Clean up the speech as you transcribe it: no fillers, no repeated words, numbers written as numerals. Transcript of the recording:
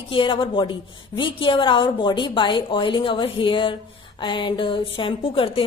Care our body, we care our body by oiling our hair and shampoo करते।